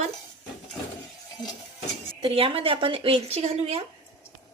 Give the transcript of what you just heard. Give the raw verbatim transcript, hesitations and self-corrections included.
तर यामध्ये आपण वेलची घालूया.